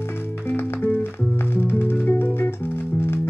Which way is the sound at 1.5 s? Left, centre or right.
Left.